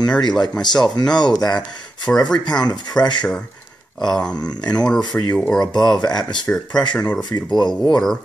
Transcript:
Nerdy like myself know that for every pound of pressure, in order for you, or above atmospheric pressure, in order for you to boil water,